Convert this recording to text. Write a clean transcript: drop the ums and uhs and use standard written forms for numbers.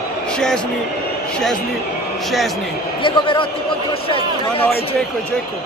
Szczesny, Szczesny, Szczesny. Diego Perotti contro Szczesny. No, no, è Dzeko, è Dzeko.